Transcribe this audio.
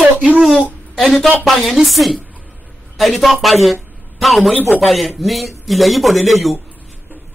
Irú ẹni tó pa yẹn nísìn, ẹni tó pa yẹn táwọn ọmọ Ìgbò pa yẹn ní ilẹ̀ Ìgbò lélẹ́yìí o.